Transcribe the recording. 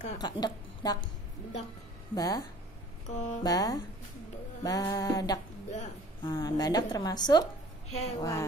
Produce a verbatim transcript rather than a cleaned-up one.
Ka, dak, dak, Dak. Ba, Ko. Ba, badak. Da. Nah, badak termasuk hewan.